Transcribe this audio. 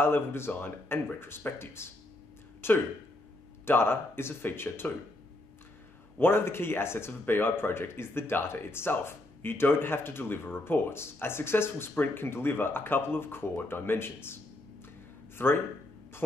High-level design and retrospectives. 2. Data is a feature too. One of the key assets of a BI project is the data itself. You don't have to deliver reports. A successful sprint can deliver a couple of core dimensions. 3.